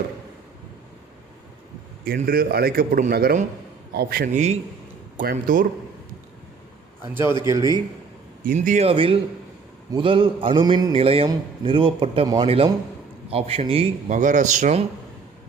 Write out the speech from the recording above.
என்று அழைக்கப்படும் நகரம்? ஆப்ஷன் இ கோயம்புத்தூர். அஞ்சாவது கேள்வி, இந்தியாவில் முதல் அணுமின் நிலையம் நிறுவப்பட்ட மாநிலம்? ஆப்ஷன் இ மகாராஷ்டிரம்.